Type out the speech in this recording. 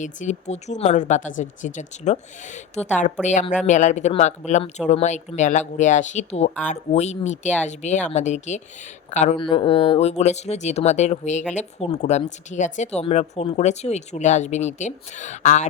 প্রচুর মানুষ বাতাসা ছেটাচ্ছিলো। তো তারপরে আমরা মেলার ভিতর মাকে বললাম চলো মা একটু মেলা ঘুরে আসি। তো আর ওই নিতে আসবে আমাদেরকে, কারণ ওই বলেছিল যে তোমাদের হয়ে গেলে ফোন করো। আমি ঠিক আছে। তো আমরা ফোন করেছি, ওই চলে আসবে নিতে। আর।